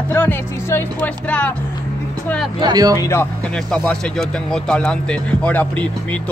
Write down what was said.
Patrones y sois vuestra... Mira, que en esta base yo tengo talante. Ahora primito.